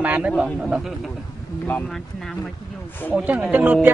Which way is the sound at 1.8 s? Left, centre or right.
Centre.